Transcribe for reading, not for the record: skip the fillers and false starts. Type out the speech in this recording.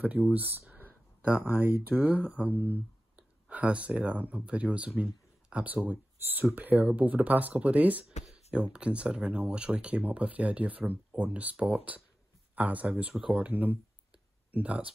Videos that I do. I say that my videos have been absolutely superb over the past couple of days. You know, considering I literally came up with the idea for them on the spot as I was recording them. And that's